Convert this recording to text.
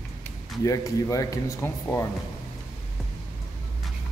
E aqui vai aqui nos conformes.